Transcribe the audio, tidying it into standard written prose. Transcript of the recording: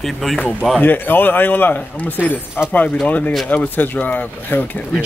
They know you going to buy. Yeah, I ain't going to lie. I'm going to say this. I probably be the only nigga that ever test drive a Hellcat. You